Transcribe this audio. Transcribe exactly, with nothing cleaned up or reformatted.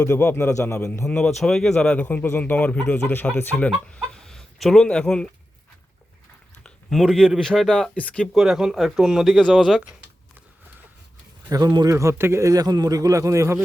দেবো, আপনারা জানাবেন। ধন্যবাদ সবাইকে যারা এতক্ষণ পর্যন্ত আমার ভিডিও জুড়ে সাথে ছিলেন। চলুন এখন মুরগির বিষয়টা স্কিপ করে এখন আরেকটু অন্যদিকে যাওয়া যাক। এখন মুরগির ঘর থেকে এই যে এখন মুরগিগুলো এখন এভাবে।